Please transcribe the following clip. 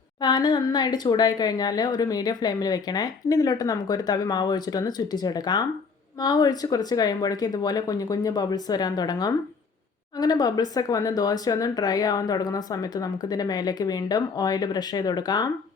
PAN നന്നായിട്ട് ചൂടായി കഴിഞ്ഞാൽ ഒരു മീഡിയം ഫ്ലെയിമിൽ വെക്കണേ. ഇനി ഇതിലോട്ട് നമുക്കൊരു തവി മാവ് ഒഴിച്ചിട്ടൊന്ന് ചുറ്റിച്ചെടുക്കാം. മാവ് ഒഴിച്ച് കുറച്ച് കഴിയുമ്പോഴേക്കും ഇതുപോലെ കുഞ്ഞു കുഞ്ഞു ബബിൾസ് വരാൻ തുടങ്ങും. അങ്ങനെ ബബിൾസൊക്കെ വന്ന് ദോശ ഒന്ന് ഡ്രൈ ആവാൻ തുടങ്ങുന്ന സമയത്ത് നമുക്കിതിന്റെ മേലേക്ക് വീണ്ടും ഓയിൽ ബ്രഷ് ചെയ്ത് കൊടുക്കാം.